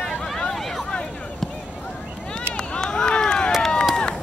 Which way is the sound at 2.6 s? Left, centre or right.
Centre.